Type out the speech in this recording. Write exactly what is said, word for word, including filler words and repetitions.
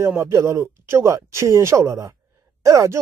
ရောက်မှပြတ်သွားလို့ကျုပ်ကခြေရင်လျှောက်လာတာ။အဲ့ဒါကျုပ်။